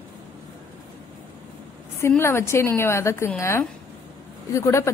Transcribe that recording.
சிம்ல வச்சே நீங்க வதக்குங்க. இது கூட இப்போ